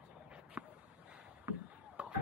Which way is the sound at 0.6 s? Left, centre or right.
Right.